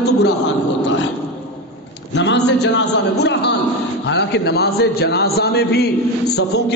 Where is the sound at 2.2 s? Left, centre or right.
Left.